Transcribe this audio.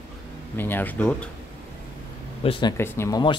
Меня ждут. Быстренько сниму. Может,